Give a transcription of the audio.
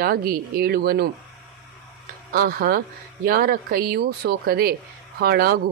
ಏಳುವನು. ಆಹಾ, ಯಾರ ಕೈಯೂ ಸೋಕದೆ ಹಾಳಾಗುವನು.